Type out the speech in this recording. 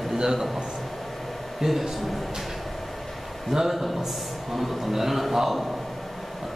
زاوية القص كيف يحسبونها؟ زاوية القص هنا بتطلع لنا tau.